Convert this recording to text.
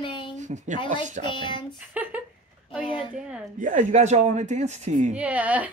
I like dance. Oh yeah, dance. Yeah, you guys are all on a dance team. Yeah.